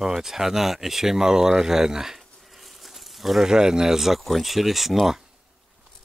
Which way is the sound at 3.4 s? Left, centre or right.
Centre.